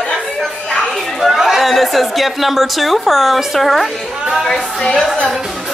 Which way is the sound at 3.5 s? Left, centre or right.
Centre.